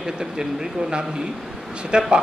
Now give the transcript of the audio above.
ভেতর যে নৃগ নাভি, সেটা।